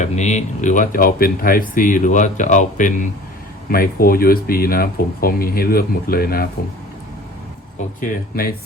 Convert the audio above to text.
บนี้ หรือว่าจะเอาเป็น Type C หรือว่าจะเอาเป็น Micro USB นะครับผมเขามีให้เลือกหมดเลยนะครับผม โอเค ใน